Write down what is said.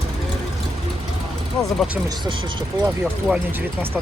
No zobaczymy, czy coś się jeszcze pojawi. Aktualnie 19.